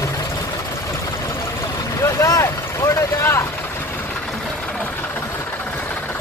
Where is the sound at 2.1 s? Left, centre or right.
Left.